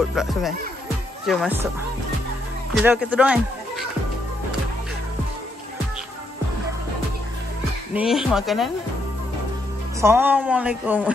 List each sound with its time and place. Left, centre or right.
0.1 s speech: centre
2.7 s speech: centre
7.9 s speech: centre
9.9 s speech: centre